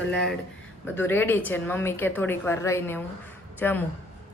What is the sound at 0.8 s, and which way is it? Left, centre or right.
A woman's voice, centre.